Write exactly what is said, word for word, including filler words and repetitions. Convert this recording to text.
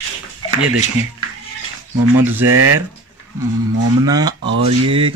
ये देखें मोहम्मद उज़ैर, मोमना और ये।